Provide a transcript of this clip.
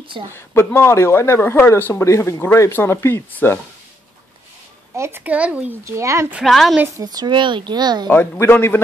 But Mario, I never heard of somebody having grapes on a pizza. It's good, Luigi. I promise it's really good. We don't even